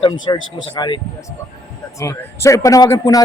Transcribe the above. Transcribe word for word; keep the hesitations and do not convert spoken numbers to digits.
Storm surge kung sakali. Yes po, that's Oh. correct. Sir, panawagan po natin.